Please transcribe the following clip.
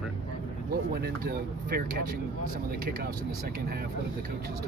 What went into fair catching some of the kickoffs in the second half? What have the coaches